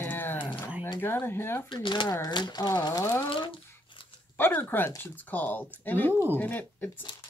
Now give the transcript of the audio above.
And I got a half a yard of Buttercrunch, it's called. And it's